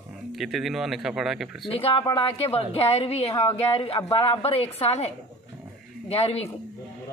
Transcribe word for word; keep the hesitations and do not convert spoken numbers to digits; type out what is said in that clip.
कितने दिन हुआ निकाह पढ़ा के फिर से? निकाह पढ़ा के ग्यारहवीं, हाँ ग्यारहवीं, अब बराबर एक साल है ग्यारहवीं को।